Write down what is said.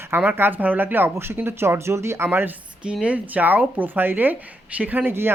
আমার কাজ ভালো লাগলে অবশ্যই কিন্তু চটজলদি আমার স্ক্রিনে যাও, প্রোফাইলে, সেখানে গিয়ে।